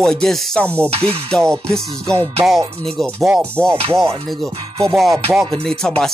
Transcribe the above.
Yes, I'm a big dog. Pistols gon' bark, nigga. Bark, bark, bark, nigga. Football bark, nigga. Talk about.